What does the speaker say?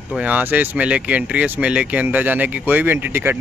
तो यहाँ से इस मेले की एंट्री है, इस मेले के अंदर जाने की कोई भी एंट्री टिकट।